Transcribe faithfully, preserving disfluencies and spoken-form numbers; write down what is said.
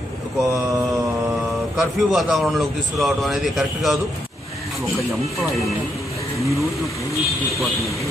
ఒక కర్ఫ్యూ వాతావరణంలోకి తీసుకురావడం అనేది కరెక్ట్ కాదు. ఒక ఎంప్లాయీని ఈ రోజున పోలీస్ డిపార్ట్మెంట్.